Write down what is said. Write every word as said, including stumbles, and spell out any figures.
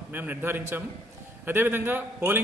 మేము నిర్ధారించాము. అదేవిధంగా పోలింగ్.